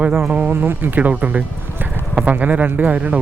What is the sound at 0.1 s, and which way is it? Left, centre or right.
Speech, right.